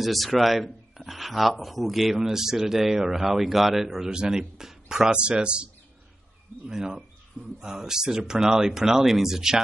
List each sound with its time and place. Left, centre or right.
0.0 s speech: centre; by 5.7 s right
6.7 s speech: centre